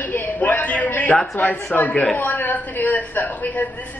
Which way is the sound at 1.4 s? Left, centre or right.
Left.